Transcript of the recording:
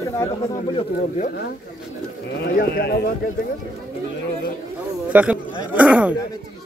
Sakın.